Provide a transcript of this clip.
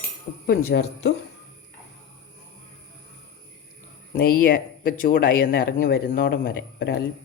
ഉപ്പും ചേർത്തു. നെയ്യ് ഒക്കെ ചൂടായി ഒന്ന് ഇറങ്ങി വരുന്നോടം വരെ.